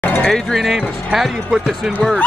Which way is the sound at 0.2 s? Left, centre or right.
Centre.